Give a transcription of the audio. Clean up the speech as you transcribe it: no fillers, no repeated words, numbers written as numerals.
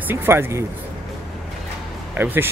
Assim que faz, guerreiros. Aí você